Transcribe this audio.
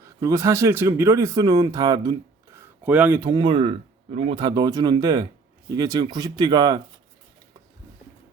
그리고 사실 지금 미러리스는 다 눈, 고양이, 동물 이런 거 다 넣어주는데 이게 지금 90D가.